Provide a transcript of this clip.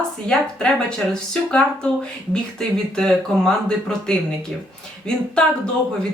Як треба через всю карту бігти від команди противників. Він так довго від.